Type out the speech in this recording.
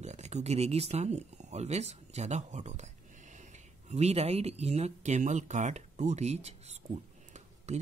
जाता है, क्योंकि रेगिस्तान ऑलवेज ज़्यादा हॉट होता है। We ride in a camel cart to reach school. तो।